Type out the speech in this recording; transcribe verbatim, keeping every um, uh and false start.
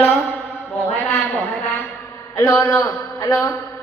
Alo, một hai ba một hai ba. Alo alo alo.